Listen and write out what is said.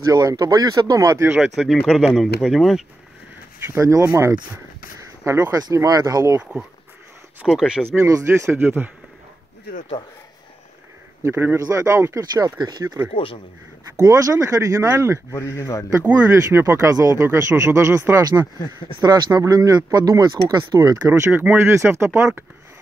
Сделаем. То боюсь от дома отъезжать с одним карданом, ты понимаешь? Что-то они ломаются. А Леха снимает головку. Сколько сейчас? Минус 10 где-то. Где-то так. Не примерзает. А, он в перчатках хитрый. Кожаный. В кожаных, оригинальных? В оригинальных. Такую вещь мне показывал только что, что даже страшно, страшно, блин, мне подумать, сколько стоит. Короче, как мой весь автопарк.